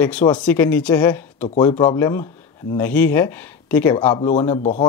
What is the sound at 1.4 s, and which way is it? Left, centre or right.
Speech, left.